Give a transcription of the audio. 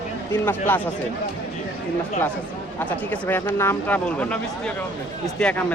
3 মাস plus আছে, 3 মাস plus আছে। আচ্ছা ঠিক আছে ভাই, আপনার নামটা বলবেন? আমার নাম ইশতিয়াক আহমেদ। ইশতিয়াক আহমেদ।